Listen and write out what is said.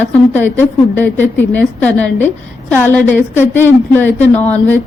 రసంతో అయితే ఫుడ్ అయితే తినేస్తానండి. చాలా డేస్కి అయితే ఇంట్లో అయితే నాన్ వెజ్.